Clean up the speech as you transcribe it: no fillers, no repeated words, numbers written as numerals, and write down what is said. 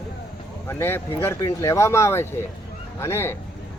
અને ફિંગરપ્રિન્ટ લેવામાં આવે છે અને.